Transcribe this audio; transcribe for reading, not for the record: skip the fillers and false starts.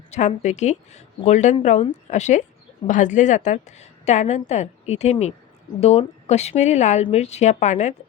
छानपैकी golden brown असे भाजले जातात. त्यानंतर इथे मी 2 कश्मीरी लाल मिर्च या पाण्यात.